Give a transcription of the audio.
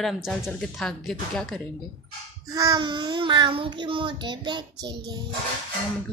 हम चल चल के थक गए तो क्या करेंगे? हम मामू की मोटर पे चल जाएंगे। मामू।